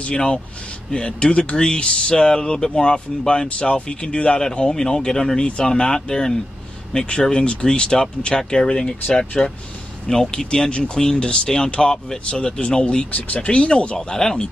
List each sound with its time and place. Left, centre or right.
0.1 s speech: centre
13.1 s speech: left
13.9 s speech: centre